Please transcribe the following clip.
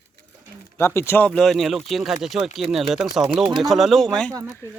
รับผิดชอบเลยเนี่ยลูกชิ้นใครจะช่วยกินเนี่ยเหลือตั้งสองลูกเนี่ยคนละลูกไหม ก่อนมาปิด